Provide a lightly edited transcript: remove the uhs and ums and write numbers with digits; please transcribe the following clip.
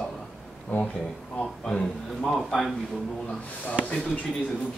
Out lah. Okay. Oh, but the amount of time we don't know lah. But I'll say 2-3 days a good.